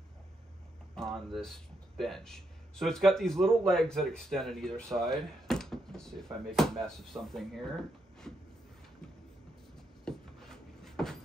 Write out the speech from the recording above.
On this bench. So it's got these little legs that extend on either side. Let's see if I make a mess of something here.